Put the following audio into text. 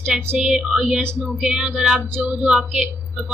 Type से ये yes no के हैं। अगर आप जो जो आपके।